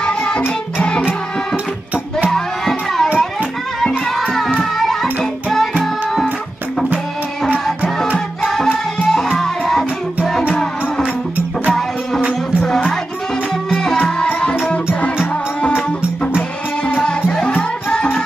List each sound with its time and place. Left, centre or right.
0.0 s music: left
2.3 s music: centre
4.6 s music: centre
9.1 s music: centre
11.0 s music: right
14.0 s music: centre
15.7 s music: centre
17.5 s music: left